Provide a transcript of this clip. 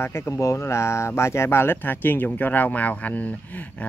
Cái combo nó là 3 chai 3 lít ha, chuyên dùng cho rau màu, hành.